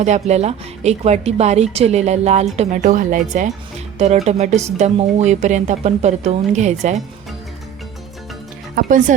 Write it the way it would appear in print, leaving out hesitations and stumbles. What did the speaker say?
आपल्याला एक वाटी बारीक चिरलेला लाल टोमॅटो घालायचा आहे. तर टोमॅटोसुद्धा मऊ होईपर्यंत आपण परतवून घ्यायचा आहे. आपण.